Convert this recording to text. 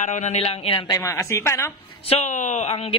Araw na nilang inantay mga kasipa, no? So, ang